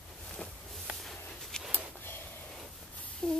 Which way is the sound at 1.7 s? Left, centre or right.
Left.